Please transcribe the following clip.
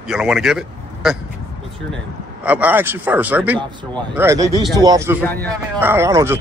You don't want to give it? What's your name? I asked you first. Officer White. Right, these two officers. I don't just.